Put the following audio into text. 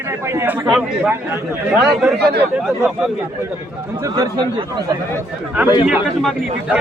आमची एकच मागणी.